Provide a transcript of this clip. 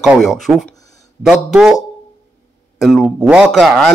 قوي اهو. شوف ده الضوء الواقع.